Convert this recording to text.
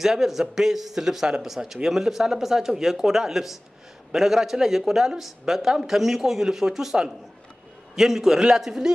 እግዚአብሔር the best ልብስ አለበሳቸው። የምን ልብስ አለበሳቸው? የቆዳ ልብስ። በነገራችን ላይ የቆዳ ልብስ በጣም ከሚቆዩ ልብሶች ውስጥ አንዱ ነው። የሚቆይ relatively።